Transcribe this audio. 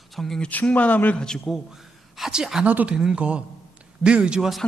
성령의 충만함을 가지고 하지 않아도 되는 것, 내 의지와